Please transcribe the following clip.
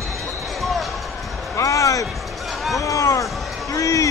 5, 4, 3.